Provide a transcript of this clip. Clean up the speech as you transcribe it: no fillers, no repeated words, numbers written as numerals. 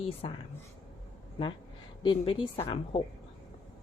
3นะ เด่นไปที่ 3 6